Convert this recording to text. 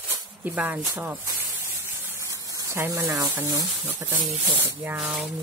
ที่บ้านชอบ ใช้มะนาวกันเนาะเราก็จะมีถั่วฝักยาว